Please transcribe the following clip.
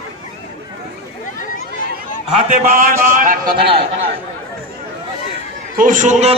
হাতে বাঁশ। খুব সুন্দর।